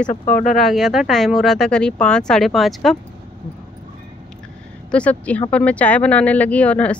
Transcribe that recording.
सबका ऑर्डर आ गया था, टाइम हो रहा था करीब 5 5:30 का। तो सब यहाँ पर मैं चाय बनाने लगी और।